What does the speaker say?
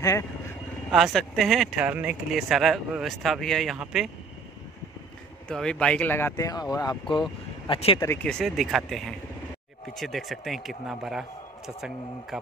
हैं, आ सकते हैं, ठहरने के लिए सारा व्यवस्था भी है यहाँ पे। तो अभी बाइक लगाते हैं और आपको अच्छे तरीके से दिखाते हैं। पीछे देख सकते हैं कितना बड़ा सत्संग का।